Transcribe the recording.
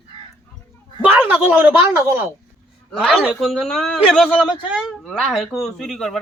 বাল না জ্বলাও রে, বাল না জ্বলাও। লাহে কোন জানা। এ বসালাম আছে। লাহে কো চুরি করবার।